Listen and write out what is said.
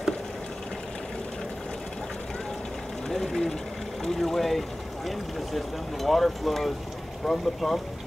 And then if you move your way into the system, the water flows from the pump.